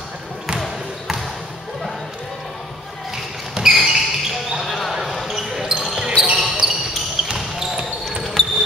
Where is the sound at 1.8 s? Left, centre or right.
Centre.